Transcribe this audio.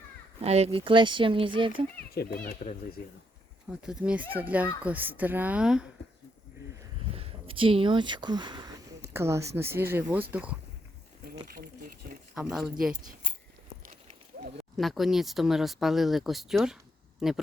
А клещі nie zjedzą? Ciebie najprędzej zjedzą. Отут місце для костра. В тіньочку. Класно, свіжий воздух. Обалдеть. Наконец-то ми розпалили костер. Не.